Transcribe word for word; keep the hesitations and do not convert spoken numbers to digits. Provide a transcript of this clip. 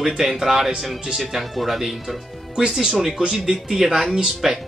Dovete entrare se non ci siete ancora dentro. Questi sono i cosiddetti ragni specchio.